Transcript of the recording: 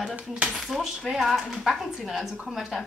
Da finde ich das so schwer, in die Backenzähne reinzukommen, weil ich da